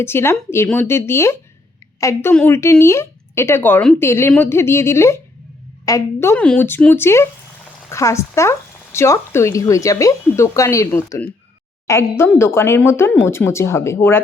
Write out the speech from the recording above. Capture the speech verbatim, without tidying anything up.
ছিলাম এর মধ্যে দিয়ে একদম উল্টে নিয়ে এটা গরম তেলের মধ্যে দিয়ে দিলে একদম মুচমুচে খাস্তা চপ তৈরি হয়ে যাবে দোকানের মতন, একদম দোকানের মতন মুচমুচে হবে। ওরা।